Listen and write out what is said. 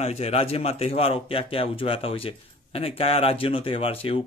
છે. રાજ્યમાં તહેવારો કયા કયા ઉજવાતા હોય છે અને કયા રાજ્યનો તહેવાર છે એવું.